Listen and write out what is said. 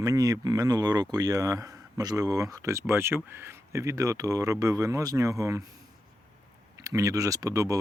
Мені минулого року я, можливо, хтось бачив відео, то робив вино з нього. Мені дуже сподобалося.